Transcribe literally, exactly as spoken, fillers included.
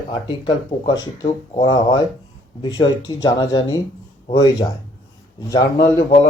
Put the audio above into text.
Article প্রকাশিত করা হয়, বিষয়টি জানাজানি হয়ে যায়। জার্নালে বলা।